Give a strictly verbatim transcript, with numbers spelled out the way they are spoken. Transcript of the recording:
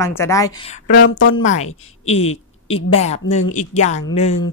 ลังจะได้เริ่มต้นใหม่อีกอีกแบบนึงอีกอย่างนึง